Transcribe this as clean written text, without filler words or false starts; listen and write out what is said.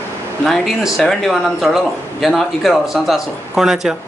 1971 चडलो जेन्ना हांव 11 वर्सांचो आसलो. कोणाच्या?